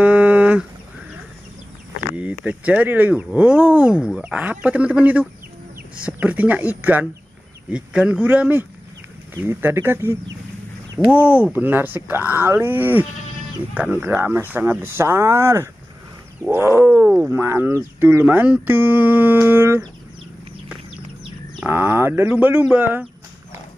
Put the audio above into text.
Kita cari lagi. Wow, apa teman-teman itu? Sepertinya ikan. Ikan gurame. Kita dekati. Wow, benar sekali. Ikan gurame sangat besar. Wow, mantul mantul. Ada lumba-lumba.